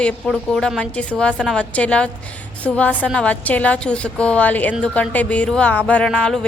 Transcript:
ఎప్పుడు కూడా మంచి సువాసన వచ్చేలా చూసుకోవాలి. ఎందుకంటే బీరువా ఆభరణాలు.